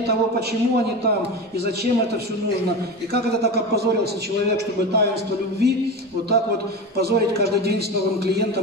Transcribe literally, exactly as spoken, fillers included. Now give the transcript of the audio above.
Того, почему они там и зачем это все нужно, и как это так опозорился человек, чтобы таинство любви вот так вот позорить каждый день с новым клиентом.